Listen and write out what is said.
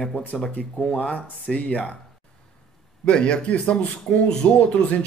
Acontecendo aqui com a CIA. Bem, e aqui estamos com os outros.